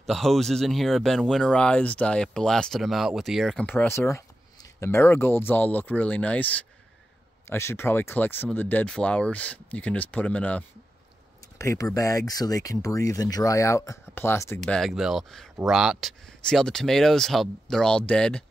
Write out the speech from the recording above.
The hoses in here have been winterized. I blasted them out with the air compressor. The marigolds all look really nice. I should probably collect some of the dead flowers. You can just put them in a paper bag so they can breathe and dry out. A plastic bag, they'll rot. See all the tomatoes, how they're all dead?